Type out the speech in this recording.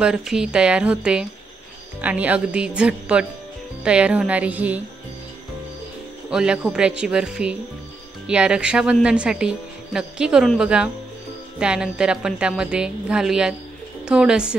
बर्फी तयार होते आणि अगदी झटपट तयार होणारी ही ओल्या खोबऱ्याची बर्फी या रक्षाबंधनसाठी नक्की करून बघा. त्यानंतर आपण त्यामध्ये घालूयात थोडंसं.